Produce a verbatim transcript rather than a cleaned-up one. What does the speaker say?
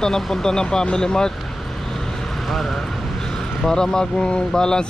Ng punta ng Family Mart Para? Para mag-balance.